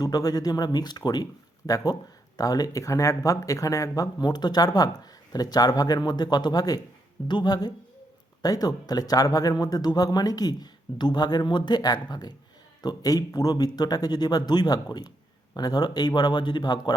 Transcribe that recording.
দুটোকে যদি আমরা মিক্সড করি, দেখো তাহলে এখানে এক ভাগ, এখানে এক ভাগ, মোট তো চার ভাগ। তাহলে চার ভাগের মধ্যে কত ভাগে? দু ভাগে, তাই তো? তাহলে চার ভাগের মধ্যে দু ভাগ মানে কি? দু ভাগের মধ্যে এক ভাগে। তো এই পুরো বৃত্তটাকে যদি এবার দুই ভাগ করি, মানে ধরো এই বরাবর যদি ভাগ করা।